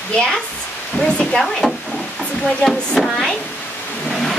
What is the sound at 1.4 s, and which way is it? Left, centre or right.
Speech, centre.